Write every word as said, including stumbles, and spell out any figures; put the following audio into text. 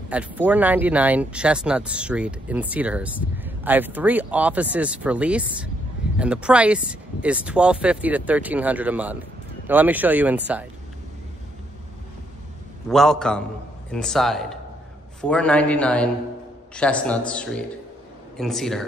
At four ninety-nine Chestnut Street in Cedarhurst. I have three offices for lease, and the price is twelve fifty to thirteen hundred a month. Now let me show you inside. Welcome inside four ninety-nine Chestnut Street in Cedarhurst.